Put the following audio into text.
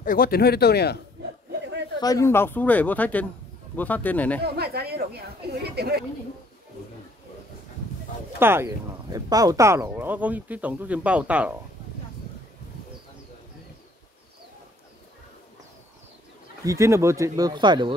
欸，我电话咧倒呢？使恁老师咧，无彩电，无啥电的呢。大园哦，八五大楼，我讲这栋之前八五大楼。伊真的无使就无。